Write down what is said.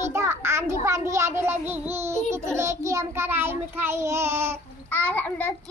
तो आंधी पांधी आने लगेगी, इसलिए कि हम कढ़ाई में खाई है और हम लोग।